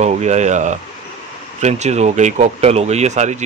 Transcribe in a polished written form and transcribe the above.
हो गया या फ्रेंचिस हो गई, कॉकटेल हो गई, ये सारी।